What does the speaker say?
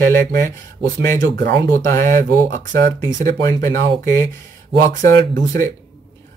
Leg में, उसमें जो ग्राउंड होता है वो अक्सर तीसरे पॉइंट पे ना होके वो अक्सर दूसरे।